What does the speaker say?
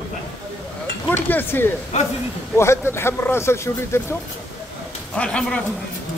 قول يا سي، وهاد اللحم الراس شنو اللي درتو؟ اللحم راس.